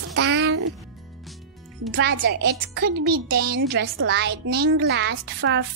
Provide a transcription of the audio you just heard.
Brother, it could be dangerous. Lightning lasts for a